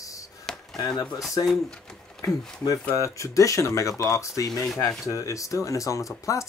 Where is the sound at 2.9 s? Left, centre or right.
Left.